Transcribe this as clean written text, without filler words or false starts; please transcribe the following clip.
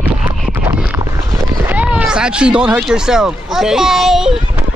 Sachi, don't hurt yourself, okay? Okay.